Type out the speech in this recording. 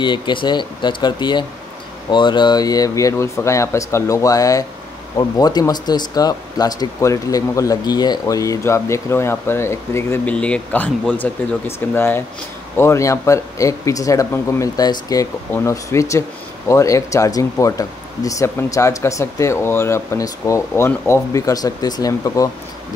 ये कैसे टच करती है। और ये वियर्ड वुल्फ का यहाँ पर इसका लोगो आया है और बहुत ही मस्त इसका प्लास्टिक क्वालिटी मेरे को लगी है। और ये जो आप देख रहे हो यहाँ पर एक तरीके से बिल्ली के कान बोल सकते हैं जो कि इसके अंदर आया है। और यहाँ पर एक पीछे साइड अपन को मिलता है इसके एक on off switch और एक चार्जिंग पोर्ट, जिससे अपन चार्ज कर सकते हैं और अपन इसको ऑन ऑफ भी कर सकते हैं इस लैंप को।